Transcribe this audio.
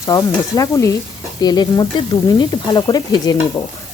সব মশলাগুলি তেলের মধ্যে 2 মিনিট ভালো করে ভেজে নেব।